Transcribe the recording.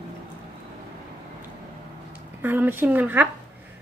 มาเรามาชิมกันครับ